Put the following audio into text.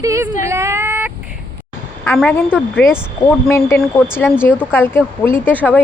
Team black. আমরা কিন্তু dress code maintain করছিলাম, যেহেতু কালকে হোলিতে সবাই।